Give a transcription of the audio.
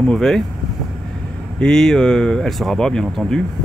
Mauvais et elle se rabat bien entendu.